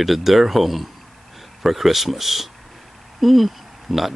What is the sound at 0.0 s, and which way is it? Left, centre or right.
Speech, centre.